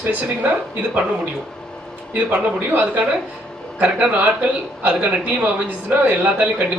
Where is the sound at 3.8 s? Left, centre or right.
Right.